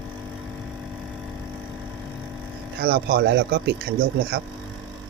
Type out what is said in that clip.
ถ้าเราพอแล้วเราก็ปิดคันโยกนะครับ